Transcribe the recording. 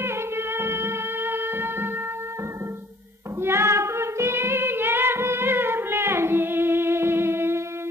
E a continha de Belém.